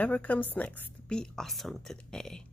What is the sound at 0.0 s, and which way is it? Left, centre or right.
Speech, left.